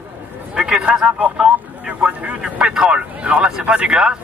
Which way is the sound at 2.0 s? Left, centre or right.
Right.